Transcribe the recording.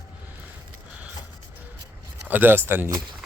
А де остальні?